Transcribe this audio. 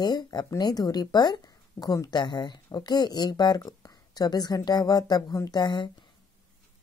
अपने धुरी पर घूमता है। ओके, एक बार 24 घंटा हुआ तब घूमता है।